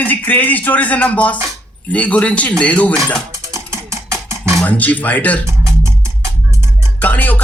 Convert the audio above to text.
Crazy stories విన్నాం boss. నీ గురించి నేను విన్నా, మంచి ఫైటర్, కానీ ఒక